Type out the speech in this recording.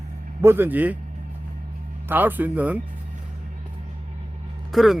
뭐든지 다 할 수 있는 그런.